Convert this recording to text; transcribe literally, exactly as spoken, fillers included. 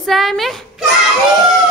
سامح.